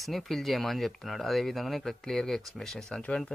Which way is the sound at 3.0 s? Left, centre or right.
Centre.